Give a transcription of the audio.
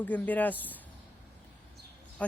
Bugün biraz.